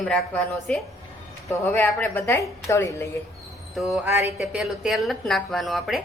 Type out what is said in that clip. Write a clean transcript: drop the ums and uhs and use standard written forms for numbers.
રાખવાનો છે. તો હવે આપણે બધાય તળી લઈએ. તો આ રીતે પેલું તેલ નથી નાખવાનું આપણે.